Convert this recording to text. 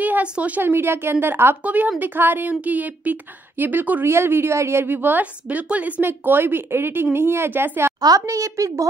है social media के अंदर। आपको भी हम दिखा रहे हैं उनकी ये पिक, ये बिल्कुल रियल वीडियो है डियर व्यूअर्स, बिल्कुल इसमें कोई भी एडिटिंग नहीं है। जैसे आपने ये पिक बहुत।